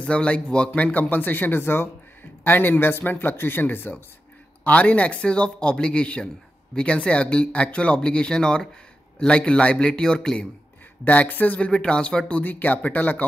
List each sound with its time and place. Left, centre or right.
0.0 s speech: centre
11.1 s speech: left